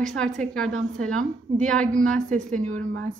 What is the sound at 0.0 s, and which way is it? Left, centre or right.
Speech, centre.